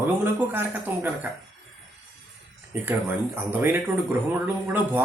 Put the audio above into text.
భోగములకు కారకత్వం కనుక ఇక్కడ మంచి అందమైనటువంటి గృహం ఉండడం కూడా.